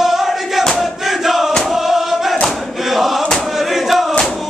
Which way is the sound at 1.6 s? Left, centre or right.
Centre.